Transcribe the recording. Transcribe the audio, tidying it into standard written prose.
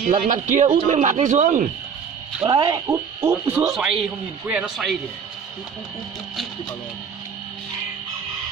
Lật mặt kia, úp cái mặt đi xuống. Đấy, úp úp xuống. Xoay không nhìn que nó xoay thì. Úp úp úp úp úp.